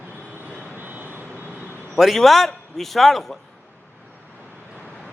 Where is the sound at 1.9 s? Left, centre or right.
Centre.